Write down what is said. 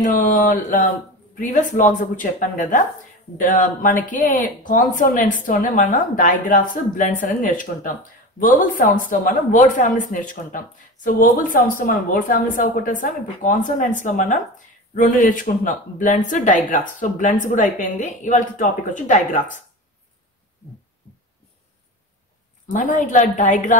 నేను previous vlogs అప్పుడు చెప్పాను కదా, మనకి కాన్సోనెంట్స్ తోనే మనం డైగ్రాఫ్స్, బ్లెండ్స్ అనేది నేర్చుకుంటాం. వర్బల్ సౌండ్స్ తో మనం వర్డ్ ఫ్యామిలీస్ నేర్చుకుంటాం. So verbal sounds తో మనం వర్డ్ ఫ్యామిలీస్ అవి కొట్టేసాం. ఇప్పుడు కాన్సోనెంట్స్ లో మనం రెండు నేర్చుకుంటున్నాం, blends, digraphs. So blends కూడా అయిపోయింది. ఇవాళ టాపిక్ వచ్చి డైగ్రాఫ్స్. మనం ఇట్లా డైగ్రాఫ్